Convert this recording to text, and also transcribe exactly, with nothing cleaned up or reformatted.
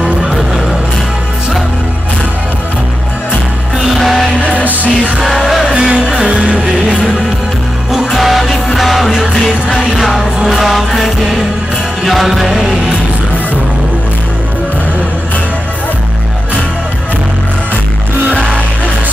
Kleine zigeunerin, hoe kan ik nou heel dicht bij jou voor altijd in jouw leven komen? Kleine